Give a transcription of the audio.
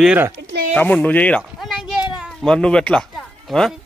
చేయరా తమ్ముడు, నువ్వు చేయరా మరి, నువ్వు ఎట్లా?